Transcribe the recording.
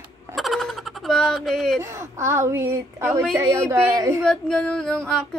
Bakit? Awit. Awit Yung may sa'yo, girl. ngipin, ba't ganun ang akin?